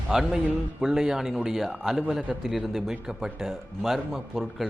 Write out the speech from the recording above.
அண்மையில் பிள்ளையானினுடைய அலுவலகத்திலிருந்து மீட்கப்பட்ட மர்ம பொருட்கள்.